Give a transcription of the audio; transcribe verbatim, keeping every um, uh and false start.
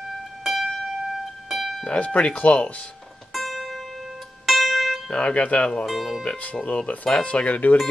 Now that's pretty close. Now I've got that one a little bit, a little bit flat, so I gotta do it again.